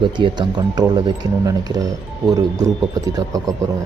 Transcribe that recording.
உலகத்தையே தன் கண்ட்ரோலில் வைக்கணும்னு நினைக்கிற ஒரு குரூப்பை பற்றி தான் பார்க்க போகிறோம்.